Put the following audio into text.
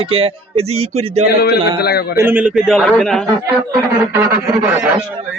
এই যে ই করে দেওয়া লাগবে না, এলোমেলো করে দেওয়া লাগবে না। খেলাটা শুরু করা যায়।